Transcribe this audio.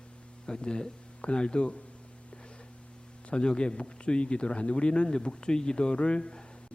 이제 그날도 저녁에 묵주의 기도를 하는데, 우리는 이제 묵주의 기도를